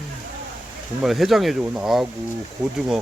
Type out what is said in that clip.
정말 해장에 좋은 아구, 고등어.